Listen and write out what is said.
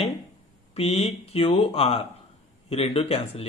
PQR ఈ రెండు cancel.